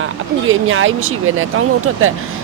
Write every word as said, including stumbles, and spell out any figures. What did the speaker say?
အပူတွေအများကြီးမရှိဘဲနဲ့ကောင်းဆုံးထွက်တဲ့။